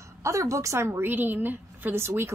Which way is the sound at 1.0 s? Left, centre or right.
Right.